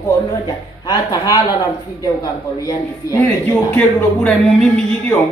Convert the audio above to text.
Ko no ja, haa ta haalanan fii dewgal ngol yandi fiya. Neene, jiwo kelɗuɗo ɓuray mo min mi yiɗi on.